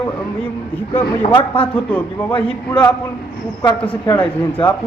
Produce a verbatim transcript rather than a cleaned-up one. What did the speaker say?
मी ही क- म्हणजे वाट पाहत होतो की बाबा ही पुढं आपण उपकार कसं फेडायचं ह्यांचं आपण.